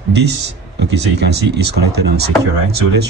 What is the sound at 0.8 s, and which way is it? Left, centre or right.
Speech, right.